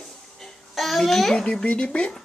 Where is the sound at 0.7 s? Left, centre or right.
Centre.